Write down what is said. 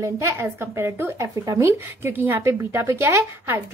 है as compare to एफिटामीन, क्योंकि यहाँ पे बीटा पे क्या है,